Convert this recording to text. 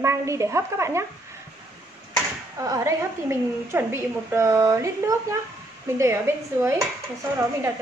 Mang đi để hấp các bạn nhé. Ở đây hấp thì mình chuẩn bị 1 lít nước nhá. Mình để ở bên dưới và sau đó mình đặt.